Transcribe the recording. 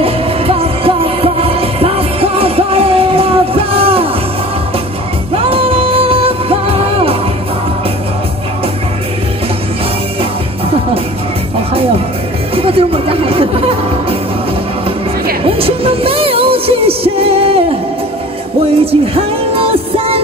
好嗨哦！这个只有我家嗨。完全都没有极限，我已经嗨了3。